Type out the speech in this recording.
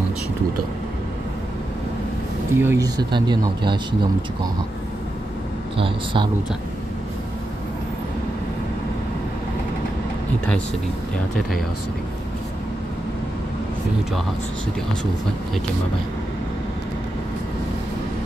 7度的。1214单电筒加新庄莒光号，在沙鹿站，一台驶离，等下这台也要驶离。10月9号14点25分，再见，拜拜。